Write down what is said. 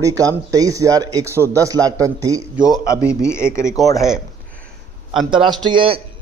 कम 23,110 lakh ton थी, जो अभी भी एक रिकॉर्ड है। अंतर्राष्ट्रीय।